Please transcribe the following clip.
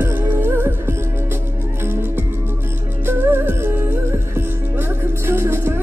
Welcome to my.